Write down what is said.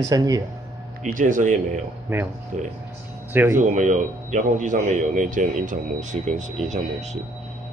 深夜。一键深夜没有。没有。对，只有是我们有遥控器上面有内建音场模式跟影像模式。